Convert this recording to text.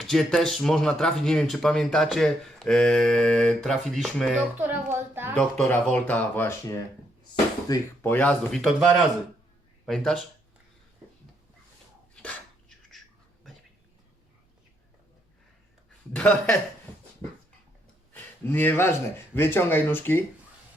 Gdzie też można trafić, nie wiem, czy pamiętacie, trafiliśmy Doktora Volta. Doktora Volta właśnie z tych pojazdów i to dwa razy. Pamiętasz? Dobra. Nieważne. Wyciągaj nóżki.